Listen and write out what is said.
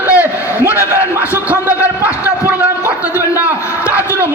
মনে করেন মাসুক খন্দকার 5টা প্রোগ্রাম করতে দিবেন না, তার জন্য।